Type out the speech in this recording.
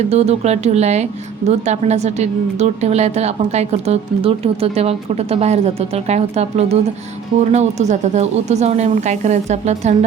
दूध उकळत ठेवलं आहे. दूध तापण्यासाठी दूध ठेवलं आहे. तर आपण काय करतो, दूध ठेवतो तेव्हा कुठं तर बाहेर जातो, तर काय होतं, आपलं दूध पूर्ण उतू जातं. तर उतू जाऊ नये म्हणून काय करायचं, आपलं थंड.